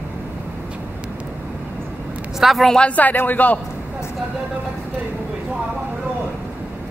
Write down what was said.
Start from one side, then we go.